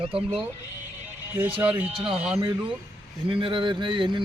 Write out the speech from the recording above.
గతంలో కేసీఆర్ ఇచ్చిన హామీలు ఎన్ని నెరవేరినాయి, ఎన్ని